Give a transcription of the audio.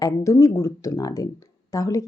একদমই গুরুত্ব না দেন, তাহলে।